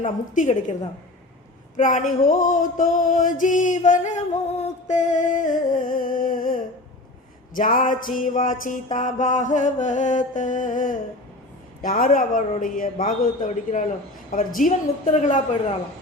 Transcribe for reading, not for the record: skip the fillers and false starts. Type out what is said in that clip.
முக்தி கிடைக்கிறதா. பிராணி ஹோதோ ஜீவன முக்த ஜாச்சி வாச்சிதா பாகவத. யாரு அவருடைய பாகவதத்தை படிக்கிறாளோ அவர் ஜீவன் முக்தர்களாக போயிடுறாளாம்.